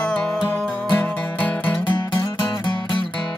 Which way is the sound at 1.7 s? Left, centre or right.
Left.